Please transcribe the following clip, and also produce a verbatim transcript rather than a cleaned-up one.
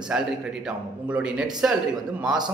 Salary credit ஆகணும். உங்களுடைய net salary வந்து மாதம்.